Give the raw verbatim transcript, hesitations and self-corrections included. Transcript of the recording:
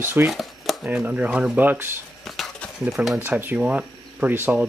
Sweet, and under a hundred bucks. Different lens types you want. Pretty solid.